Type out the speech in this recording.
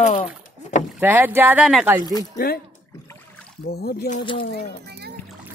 शहद ज्यादा निकलती। बहुत ज्यादा।